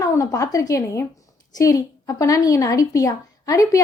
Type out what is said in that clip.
நான் உன்னை பார்த்துருக்கேனே. சரி, அப்போனா நீ என்னை அடிப்பியா? அடிப்பியா?